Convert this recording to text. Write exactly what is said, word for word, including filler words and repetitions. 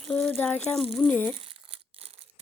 Derken bu ne?